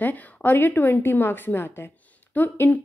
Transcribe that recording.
है और ये 20 मार्क्स में आता है। तो इन